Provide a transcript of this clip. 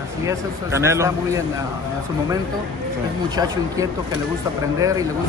Así es, eso Canelo. Está muy en su momento. Es un muchacho inquieto que le gusta aprender y le gusta.